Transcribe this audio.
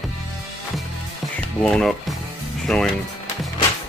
Blown up, showing.